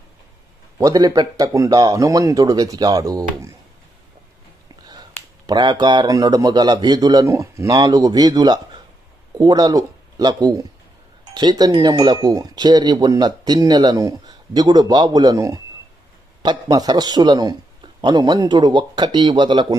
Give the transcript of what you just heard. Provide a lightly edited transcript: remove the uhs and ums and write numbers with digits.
వదిలిపెట్టకుండా హనుమంతుడు వెతికాడు. ప్రాకారం నడుమగల వీధులను, 4 వీధుల కూడలులకు చైతన్యములకు చేరి ఉన్న తిన్నెలను, దిగుడు బావులను, పద్మ సరస్సులను హనుమంతుడు ఒక్కటి వదలకుండా.